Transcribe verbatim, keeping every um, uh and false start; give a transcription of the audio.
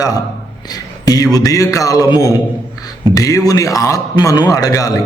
ఈ ఉదయకాలము దేవుని ఆత్మను అడగాలి.